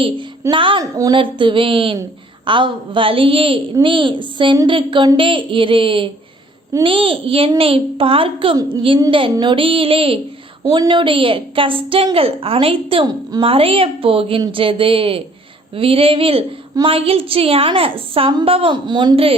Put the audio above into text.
நான் உணர்த்துவேன். அவ்வழியே நீ சென்று கொண்டே இரு. நீ என்னை பார்க்கும் இந்த நொடியிலே உன்னுடைய கஷ்டங்கள் அனைத்தும் மறையப் போகின்றது. விரைவில் மகிழ்ச்சியான சம்பவம் ஒன்று.